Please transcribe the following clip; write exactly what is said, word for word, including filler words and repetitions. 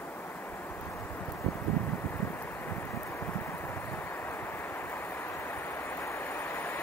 (no speech)